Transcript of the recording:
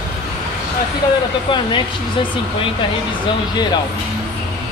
Aqui, galera, eu tô com a Next 250, revisão geral.